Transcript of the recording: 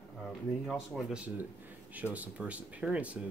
And then he also wanted us to show some first appearances.